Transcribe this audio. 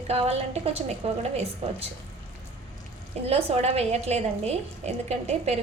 కావాలంటే కొంచెం ఎక్కువ కూడా వేసుకోవచ్చు. ఇందులో సోడా వేయట్లేదండి, ఎందుకంటే పెరుగు.